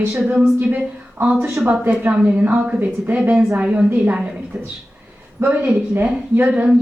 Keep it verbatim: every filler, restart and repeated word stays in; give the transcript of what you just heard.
Yaşadığımız gibi altı Şubat depremlerinin akıbeti de benzer yönde ilerlemektedir. Böylelikle yarın